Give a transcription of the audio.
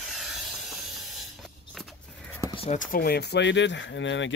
So that's fully inflated, and then again,